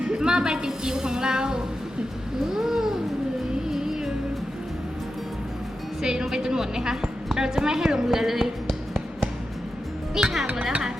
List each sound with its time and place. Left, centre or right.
0.0 s a woman's voice: centre
2.5 s a sound: centre
3.7 s music: centre
6.0 s a woman's voice: centre
10.4 s speech: right